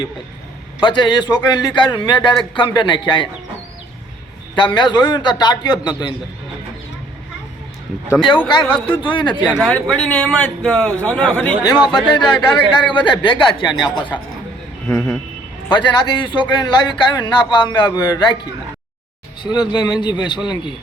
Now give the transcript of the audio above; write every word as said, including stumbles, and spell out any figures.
પછી એ છોકરીને લીક આવ્યું, મેં ડાયરેક્ટ ખંભે નાખી અહીંયા. ત્યાં મેં જોયું ને તો ટાટિયો જ નતો અંદર. તમે એવું કાંઈ વસ્તુ જ જોઈ નથી અમે. ઝાડ પડીને એમાં જ અ, જાનવર ખરી. એમાં બધા ડાયરેક્ટ ડાયરેક્ટ બધા ભેગા થયા ને આ પાછા. હમ હમ પછી નાથી એ છોકરીને લાવી કાઢી ના પા અમે રાખી. સુરતભાઈ મંજીભાઈ સોલંકી.